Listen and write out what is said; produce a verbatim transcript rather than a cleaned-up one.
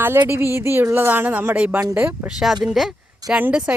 നാലടി വീതിയുള്ളതാണ് നമ്മുടെ ഈ ബണ്ട്. പക്ഷെ അതിന്റെ രണ്ട് സൈഡ്.